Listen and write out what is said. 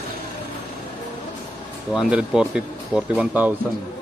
240, 41,000.